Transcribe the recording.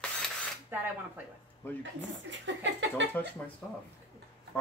That I want to play with. No, you can't. Don't touch my stuff.